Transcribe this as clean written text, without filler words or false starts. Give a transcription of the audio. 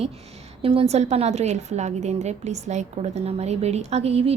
ನಿಮ್ಗೊಂದು ಸ್ವಲ್ಪನಾದರೂ ಹೆಲ್ಪ್ಫುಲ್ ಆಗಿದೆ ಅಂದರೆ ಪ್ಲೀಸ್ ಲೈಕ್ ಕೊಡೋದನ್ನು ಮರಿಬೇಡಿ. ಹಾಗೆ ಈ.